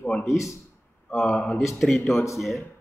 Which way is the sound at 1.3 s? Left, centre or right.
Centre.